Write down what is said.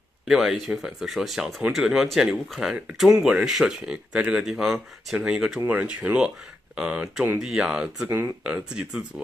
另外一群粉丝说，想从这个地方建立乌克兰中国人社群，在这个地方形成一个中国人群落，种地啊，自给自足。